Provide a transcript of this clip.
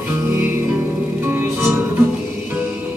Here's to.